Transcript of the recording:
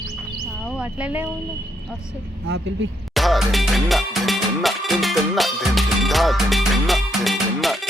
అవు, అట్లనే ఉండు, వస్తుంది. పిలిపి. ధా ధిన్ ధిన్న ధిన్ ధిన్న తిన్ తిన్న ధిన్ ధిన్ ధా ధిన్ ధిన్న ధిన్ ధిన్న.